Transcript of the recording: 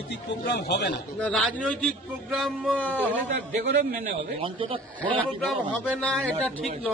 Programme হবে না। রাজনৈতিক প্রোগ্রাম ডেকোরাম মেনে হবে। প্রোগ্রাম হবে না, এটা ঠিক নয়।